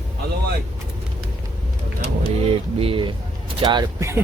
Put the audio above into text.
હાલો ભાઈ. એક, બે, ચાર.